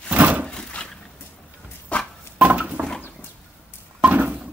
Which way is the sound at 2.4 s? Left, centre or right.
Right.